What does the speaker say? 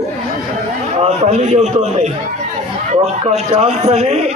ఆ తల్లి చెబుతుంది, ఒక్క ఛాన్స్ అని.